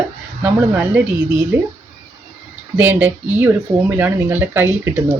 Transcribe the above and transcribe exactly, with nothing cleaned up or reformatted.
നമ്മൾ നല്ല രീതിയിൽ ദേണ്ടേ ഈ ഒരു ഫോമിലാണ് നിങ്ങളുടെ കയ്യിൽ കിട്ടുന്നത്.